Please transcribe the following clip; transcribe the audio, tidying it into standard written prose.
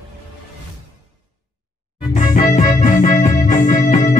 (no speech)